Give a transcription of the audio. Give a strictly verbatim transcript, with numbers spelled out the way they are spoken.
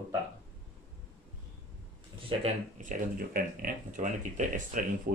Otak. Nanti saya akan saya akan tunjukkan ya, macam mana kita extract info.